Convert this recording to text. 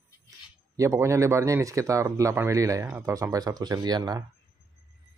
Ya pokoknya lebarnya ini sekitar 8 mili lah ya, atau sampai 1 sentian lah.